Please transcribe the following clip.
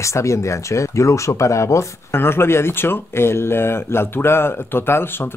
Está bien de ancho, ¿eh? Yo lo uso para voz. No os lo había dicho, la altura total son